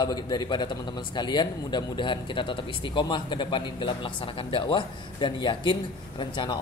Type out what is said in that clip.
Daripada teman-teman sekalian, mudah-mudahan kita tetap istiqomah ke depan ini dalam melaksanakan dakwah dan yakin rencana.